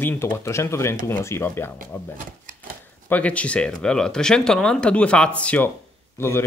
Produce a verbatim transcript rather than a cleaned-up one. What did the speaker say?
Vinto quattrocentotrentuno, sì, lo abbiamo, va bene. Poi che ci serve? Allora, trecentonovantadue Fazio lo dovremmo.